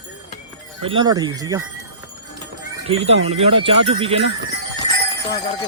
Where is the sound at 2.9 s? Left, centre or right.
Centre.